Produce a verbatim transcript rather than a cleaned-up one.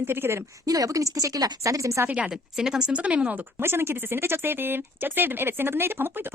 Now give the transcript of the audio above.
Tebrik ederim. Niloya bugün için teşekkürler. Sen de bize misafir geldin. Seninle tanıştığımıza da memnun olduk. Maşa'nın kedisi, seni de çok sevdim. Çok sevdim. Evet, senin adın neydi? Pamuk muydu?